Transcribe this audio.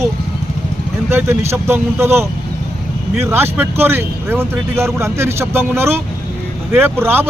ఎంతైతే నిశ్శబ్దంగా ఉంటుందో మీరు రాసి పెట్టుకోరి, రేవంత్ రెడ్డి గారు కూడా అంతే నిశ్శబ్దంగా ఉన్నారు. రేపు రాబోయే.